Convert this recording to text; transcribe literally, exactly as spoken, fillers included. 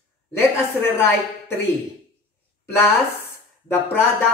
Let us rewrite three plus the product.